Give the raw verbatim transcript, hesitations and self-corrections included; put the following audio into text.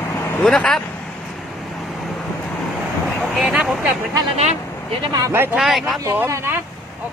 ดูนะครับ โอเคนะผมจับเหมือนท่านแล้วนะเดี๋ยวจะมา ไม่ใช่ครับผม นะ